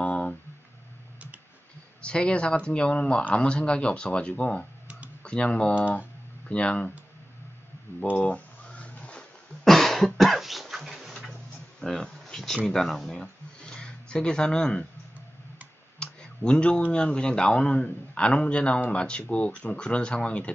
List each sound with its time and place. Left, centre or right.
0.0 s a sound: left
2.0 s speech: centre
8.1 s a sound: left
9.7 s cough: centre
11.8 s speech: centre
16.0 s clicking: centre
16.9 s speech: centre